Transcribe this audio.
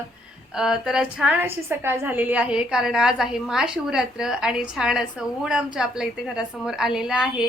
तर छान अशी सकाळ झालेली आहे, कारण आज आहे महाशिवरात्र आणि छान असं ऊन आमच्या आपल्या इथे घरासमोर आलेलं आहे.